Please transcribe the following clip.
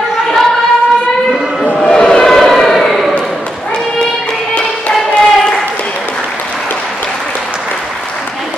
Everybody help.